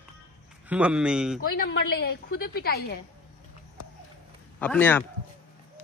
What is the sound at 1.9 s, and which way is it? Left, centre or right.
A woman's voice, left.